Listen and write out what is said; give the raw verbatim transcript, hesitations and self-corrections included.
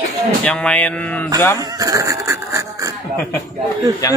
Yang main drum. Yang